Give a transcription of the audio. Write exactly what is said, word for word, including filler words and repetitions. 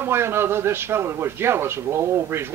Way or another, this fellow was jealous of Lowell over his.